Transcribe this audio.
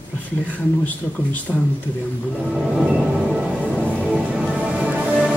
Refleja nuestro constante deambular.